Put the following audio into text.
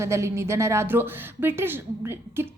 ನಿಧನರಾದರು. ಬ್ರಿಟಿಷ್.